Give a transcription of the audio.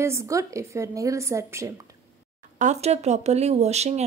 It is good if your nails are trimmed. After properly washing